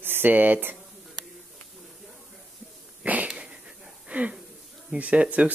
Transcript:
Sit. You sat so